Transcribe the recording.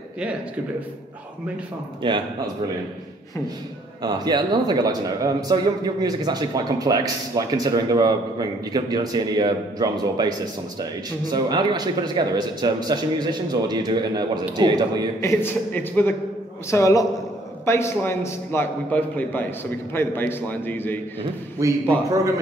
Yeah, it's a good bit of homemade fun. Yeah, that was brilliant. Yeah, another thing I'd like to know. So your music is actually quite complex, like considering there are, I mean, you don't see any drums or bassists on the stage. So how do you actually put it together? Is it session musicians, or do you do it in, what is it, DAW? It's with a, so a lot bass lines, like we both play bass, so we can play the bass lines easy. We program